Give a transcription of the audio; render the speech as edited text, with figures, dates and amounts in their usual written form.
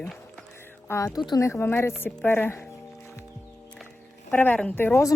А тут у них в Америці перевернутий розум.